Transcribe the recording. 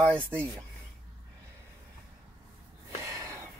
ISD.